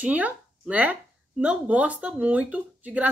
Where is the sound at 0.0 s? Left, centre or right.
Right.